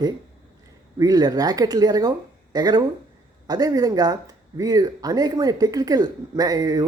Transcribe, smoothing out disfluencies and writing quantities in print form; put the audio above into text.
వీళ్ళ ర్యాకెట్లు ఎగరవు. అదేవిధంగా వీరు అనేకమైన టెక్నికల్.